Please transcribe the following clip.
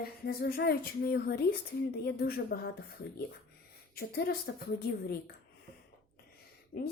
Незважаючи на його ріст, він дає дуже багато плодів. 400 плодів в рік. Мені